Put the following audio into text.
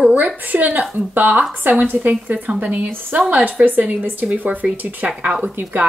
Description box. I want to thank the company so much for sending this to me for free to check out with you guys.